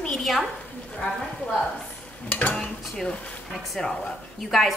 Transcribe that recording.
Medium. Grab my gloves. I'm going to mix it all up. You guys,